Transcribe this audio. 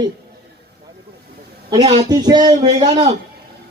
आणि अतिशय वेगानं.